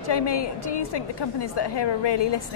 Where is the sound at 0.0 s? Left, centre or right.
Left.